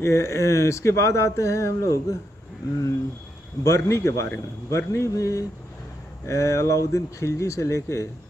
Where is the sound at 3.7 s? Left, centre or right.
Left.